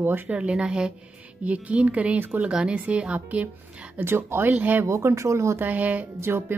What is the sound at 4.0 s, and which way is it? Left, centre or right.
Speech, right.